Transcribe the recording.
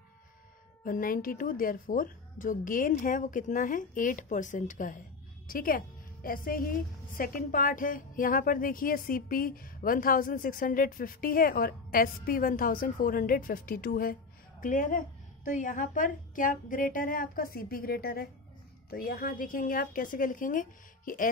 192। Therefore जो gain है वो कितना है, 8% का है। ठीक है, ऐसे ही सेकंड पार्ट है, यहाँ पर देखिए CP 1650 है और SP 1452 है। क्लियर है? तो यहाँ पर क्या ग्रेटर है आपका, CP greater है। तो यहाँ देखेंगे आप कैसे क्या लिखेंगे कि।